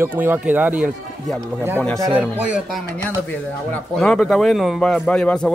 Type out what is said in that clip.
Cómo iba a quedar y el diablo lo que pone a hacerme. El pollo estaba meneando, fíjate, ahora pollo. No, pero está bueno, va a llevar sabor.